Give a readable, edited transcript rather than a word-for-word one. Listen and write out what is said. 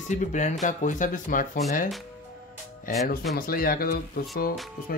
किसी भी ब्रांड का कोई सा भी स्मार्टफोन है एंड उसमें मसला ये आकर दोस्तों उसमें।